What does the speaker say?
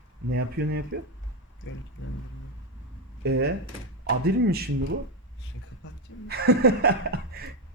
Ne yapıyor, ne yapıyor? Gölgelendirme. Adil mi şimdi bu? Kapatacağım.